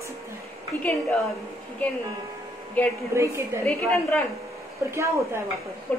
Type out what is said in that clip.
He can get Break it and break it and run. पर क्या होता है वहाँ पर?